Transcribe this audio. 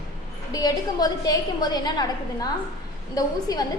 இப்படி எடுக்கும்போது தேய்க்கும் போது என்ன நடக்குதுன்னா, இந்த ஊசி வந்து